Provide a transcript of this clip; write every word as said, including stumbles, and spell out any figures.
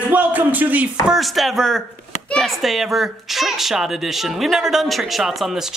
Welcome to the first ever Best Day Ever Trick Shot Edition. We've never done trick shots on this